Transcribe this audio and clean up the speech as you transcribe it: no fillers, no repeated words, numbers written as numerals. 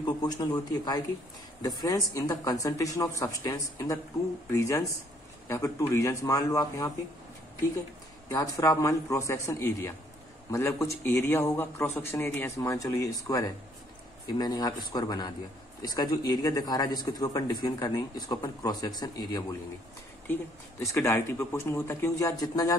Proportional होती है काय की? Difference in the concentration of substance in the two regions, या फिर टू रीजन्स मान लो आप यहाँ पे, ठीक है, या तो फिर आप मान लो cross section area, मतलब कुछ एरिया होगा, cross section area, ऐसे मान चलो ये स्क्वायर है, ये मैंने यहाँ पे स्क्वायर बना दिया, तो इसका जो एरिया दिखा रहा है जिसके थ्रू अपन डिफ्यूजन कर रहे हैं, इसको अपन cross section area बोलेंगे, ठीक है। तो इसके डायरेक्टली प्रोपोर्शनल होता है, क्योंकि यार जितना ज्यादा